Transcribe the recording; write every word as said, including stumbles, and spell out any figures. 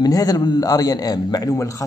من هذا ال ARN المعلومة الخاصة.